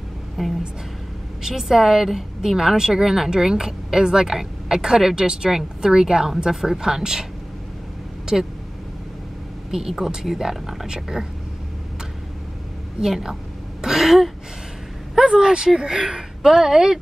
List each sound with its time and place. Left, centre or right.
0.4 s a woman's voice: centre
8.3 s a woman's voice: centre
9.7 s a woman's voice: centre
13.0 s a sound: centre
15.1 s speech: centre